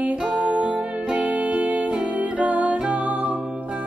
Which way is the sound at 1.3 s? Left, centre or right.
Right.